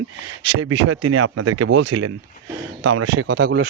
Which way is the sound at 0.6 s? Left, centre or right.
Right.